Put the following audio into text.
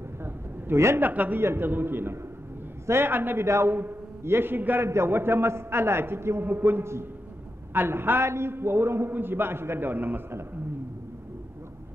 To yadda qadiyyar ta zo kenan, sai Annabi Dawud ya shigar da wata mas'ala cikin hukunci, alhali kuwa wurin hukunci ba a shigar da wannan mas'ala.